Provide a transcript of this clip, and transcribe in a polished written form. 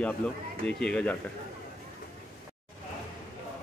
आप लोग देखिएगा जाकर।